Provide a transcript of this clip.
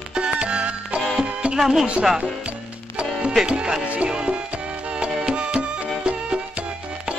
La musa de mi canción.